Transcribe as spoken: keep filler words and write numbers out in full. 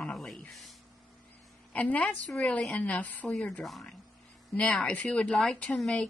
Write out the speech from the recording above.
On a leaf. And that's really enough for your drawing. Now, if you would like to make